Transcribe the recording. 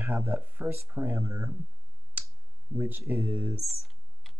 Have that first parameter, which is